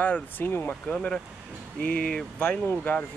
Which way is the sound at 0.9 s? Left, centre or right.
Centre.